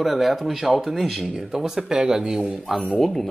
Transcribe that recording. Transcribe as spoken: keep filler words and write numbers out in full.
Elétrons de alta energia. Então você pega ali um anodo, né?